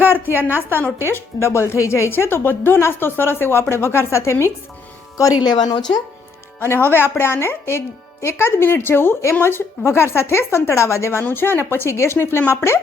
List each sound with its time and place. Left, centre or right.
0.0 s a sound: right
1.0 s speech: left
5.4 s a woman's voice: left
6.6 s speech: left